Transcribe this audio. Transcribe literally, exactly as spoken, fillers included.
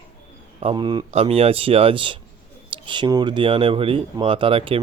আমি আছি আজ সিঙ্গুর দিয়ানে ভরি মা তারা।